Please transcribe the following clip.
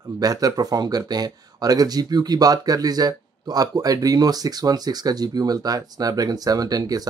बेहतर परफॉर्म करते हैं। और अगर GPU की बात कर ली जाए तो आपको एड्रीनो 616 का GPU मिलता है स्नैपड्रैगन 710 के साथ।